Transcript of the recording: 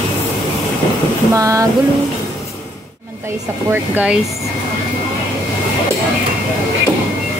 Magulo. Naman tayo sa pork, guys.